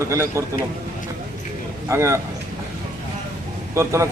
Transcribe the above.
కోరుతున్నాం. కోరుతున్నాం.